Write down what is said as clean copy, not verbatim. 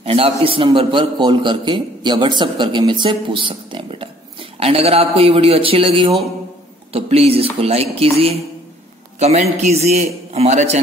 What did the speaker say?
And आप इस number पर कॉल करके या व्हाट्सएप करके मुझसे पूछ सकते हैं बेटा। एंड अगर आपको ये वीडियो अच्छी लगी हो तो प्लीज इसको लाइक कीजिए, कमेंट कीजिए, हमारा चैनल।